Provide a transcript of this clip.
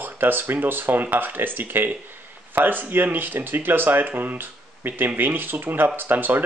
Das Windows Phone 8 SDK. Falls ihr nicht Entwickler seid und mit dem wenig zu tun habt, dann solltet